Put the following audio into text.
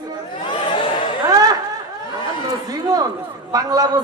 হ্যাঁ? নসিমন বাংলা।